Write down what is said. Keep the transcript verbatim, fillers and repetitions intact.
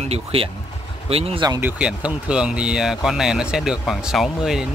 Điều khiển với những dòng điều khiển thông thường thì con này nó sẽ được khoảng sáu mươi đến.